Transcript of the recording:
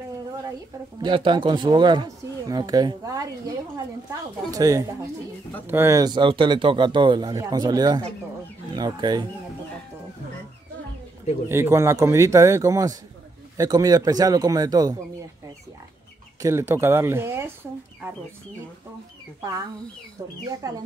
Ahí, pero como ya están con su hogar. Sí, con su hogar y ellos son alentados. Sí. Entonces a usted le toca todo, la responsabilidad. Ok. ¿Y con la comidita de él cómo es? ¿Es comida especial o come de todo? Comida especial. ¿Qué le toca darle? Queso, arrocito, pan, tortilla calentada.